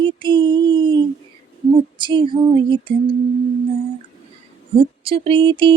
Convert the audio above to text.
ಪ್ರೀತಿ ಮುಚ್ಚಿ ಹೋಯಿತಲ್ಲ, ಹುಚ್ಚು ಪ್ರೀತಿ.